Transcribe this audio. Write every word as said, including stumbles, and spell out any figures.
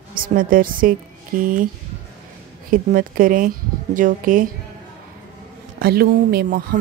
इस मदरसे की खिदमत करें जो कि उलूम।